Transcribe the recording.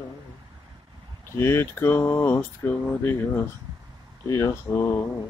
თითქოს თქვა დიახ, დიახო.